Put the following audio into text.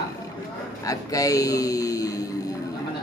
At kay